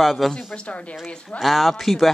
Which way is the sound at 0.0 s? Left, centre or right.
Centre.